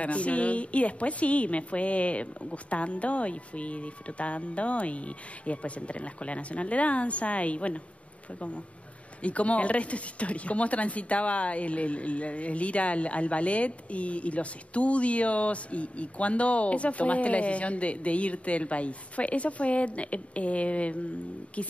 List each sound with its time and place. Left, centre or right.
0.0 s speech: left
9.2 s speech: left